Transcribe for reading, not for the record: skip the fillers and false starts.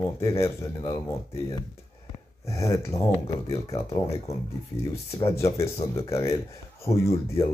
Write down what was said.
Monté غيرجع لينا ال monté. هاد ال hongre ديال 4 غيكون défilé، والسبعة جافيرسون دو كاريل، خيول ديال.